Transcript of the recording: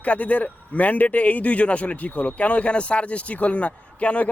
শিক্ষার্থীদের ম্যান্ডেটে এই দুইজন আসলে ঠিক হলো কেন? এখানে সার্জিস ঠিক হলো না কেন?